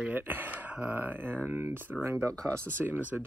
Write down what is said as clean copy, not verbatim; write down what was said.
And the running belt costs the same as a